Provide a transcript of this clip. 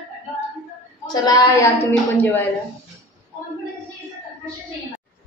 चला या तुम्ही पण जेवायला.